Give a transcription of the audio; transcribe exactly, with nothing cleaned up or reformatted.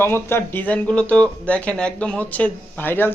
চমৎকার ডিজাইনগুলো তো দেখেন, একদম হচ্ছে ভাইরাল।